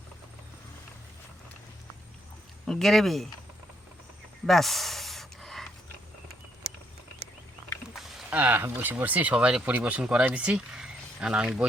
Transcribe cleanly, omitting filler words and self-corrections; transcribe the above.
Gravy, ব্যাস। বসে পড়ছি, সবাই পরিবেশন করাই দিছি। আর আমি।